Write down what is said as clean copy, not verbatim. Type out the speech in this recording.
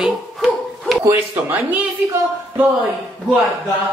Questo magnifico, poi guardate.